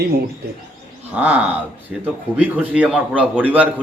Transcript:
এই মুহূর্তে? হ্যাঁ, সে তো খুবই খুশি, আমার পুরো পরিবার।